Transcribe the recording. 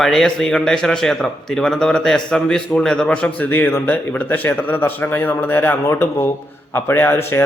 പഴയ ശ്രീകണ്ഠേശ്വര ക്ഷേത്രം തിരുവനന്തപുരത്തെ SMV സ്കൂളിന് എതിർവശം സ്ഥിതി ചെയ്യുന്നുണ്ട്. ഇവിടുത്തെ ക്ഷേത്രത്തിലെ ദർശനം കഴിഞ്ഞ് നമ്മൾ നേരെ അങ്ങോട്ടും പോകും. അപ്പോഴേ ആ ഒരു